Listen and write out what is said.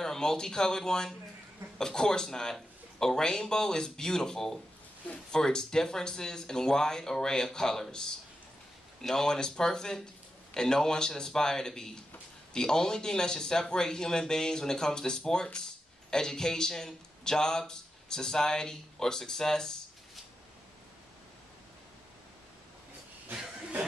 A multicolored one? Of course not. A rainbow is beautiful for its differences and wide array of colors. No one is perfect, and no one should aspire to be. The only thing that should separate human beings when it comes to sports, education, jobs, society, or success.